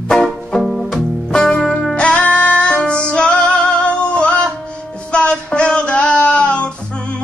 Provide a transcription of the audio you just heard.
And so what if I've held out for